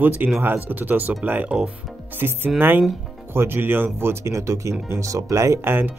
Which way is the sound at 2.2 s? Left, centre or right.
Right.